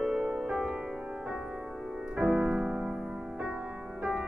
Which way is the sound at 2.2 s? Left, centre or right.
Right.